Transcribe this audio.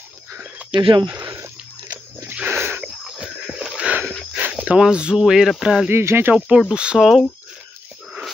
Eu já... Tá uma zoeira pra ali. Gente, é o pôr do sol.